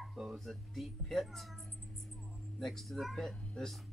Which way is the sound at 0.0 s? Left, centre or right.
Centre.